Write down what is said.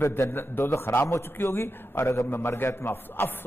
पे दोज़ख हराम हो चुकी होगी, और अगर मैं मर गया तो मैं।